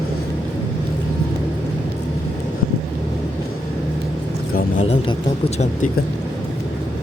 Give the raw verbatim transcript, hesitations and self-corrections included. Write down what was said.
Kalau malam datang pun cantik kan.